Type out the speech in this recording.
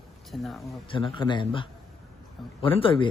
ชนะครับ ชนะคะแนนปะ ครับ วันนั้นต่อยเวท